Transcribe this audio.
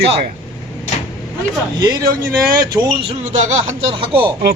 자, 예령이네 좋은 술로다가 한잔 하고.